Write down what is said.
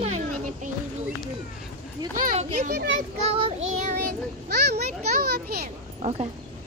On with the baby. Mom, you can let go of Aaron. Mom, let go of him. Okay.